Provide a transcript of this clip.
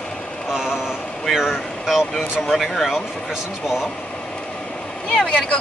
We are out doing some running around for Kristen's mom. Yeah, we gotta go.